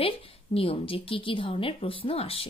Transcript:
নিয়ম যে কি কি ধরনের প্রশ্ন আসে।